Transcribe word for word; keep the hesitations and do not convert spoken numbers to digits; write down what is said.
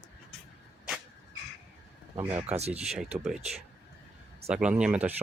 Mamy okazję dzisiaj tu być. Zaglądniemy do środka.